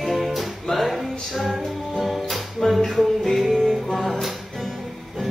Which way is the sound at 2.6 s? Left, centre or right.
Centre.